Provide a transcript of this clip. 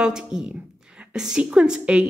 About E. A sequence A